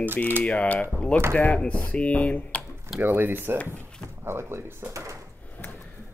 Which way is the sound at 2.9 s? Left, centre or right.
Right.